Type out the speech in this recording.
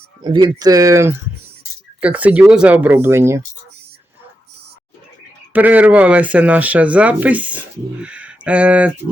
Від кокцидіоза оброблені. Перервалася наша запись.